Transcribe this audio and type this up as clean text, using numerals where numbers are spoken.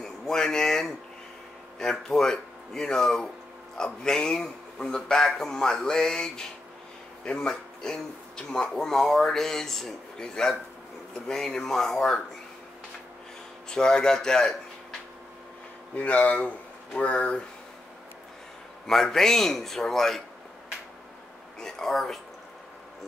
Went in and put, you know, a vein from the back of my leg into where my heart is, and because I have the vein in my heart. So I got that, you know, where my veins are like, are